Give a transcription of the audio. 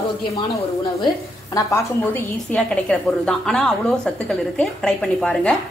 ஆரோக்கியமான ஒரு உணவு. ஆனால் பார்க்கும்போது ஈஸியாக கிடைக்கிற பொருள் தான். ஆனால் அவ்வளோ சத்துக்கள் இருக்குது. ட்ரை பண்ணி பாருங்கள்.